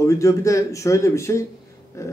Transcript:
O video bir de şöyle bir şey.